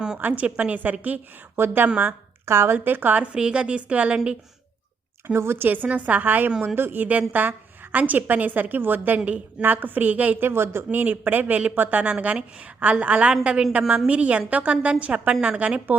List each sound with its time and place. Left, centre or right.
0.2 s a woman's voice: right
3.3 s a woman's voice: centre
5.3 s a woman's voice: right
10.5 s speech: right
10.9 s a woman's voice: right